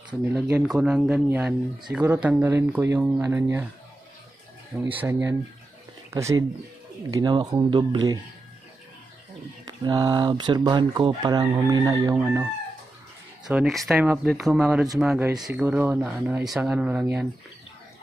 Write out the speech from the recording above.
So nilagyan ko ng ganyan. Siguro tanggalin ko yung ano niya, yung isa niyan. Kasi ginawa kong doble. Na obserbahan ko parang humina yung ano. So next time update ko mga kadods mga guys, siguro na ano, isang ano na lang yan.